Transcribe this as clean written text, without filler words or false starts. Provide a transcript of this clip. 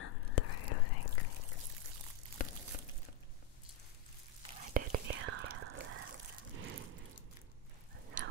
Through your fingers. And it feels so.